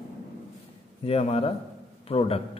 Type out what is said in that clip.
ये हमारा प्रोडक्ट।